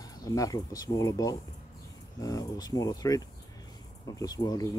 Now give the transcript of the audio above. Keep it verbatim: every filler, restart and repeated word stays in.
A nut off a smaller bolt uh, or smaller thread. I've just welded